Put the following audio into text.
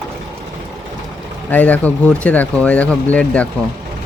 এই দেখো ঘুরছে, দেখো, এই দেখো ব্লেড দেখো।